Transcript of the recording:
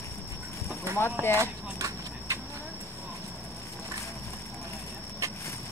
待って。